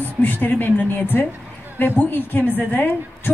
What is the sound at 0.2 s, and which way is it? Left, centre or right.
A woman's voice, left.